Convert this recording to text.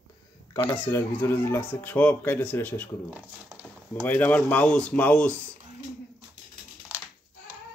কাটা ছেঁড়ার ভিতরে যে লাগছে সব কাইটা ছেঁড়া শেষ করবো। বাবা, এটা আমার মাউস, মাউস।